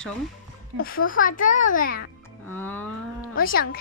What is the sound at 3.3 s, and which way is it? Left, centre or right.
Speech, left.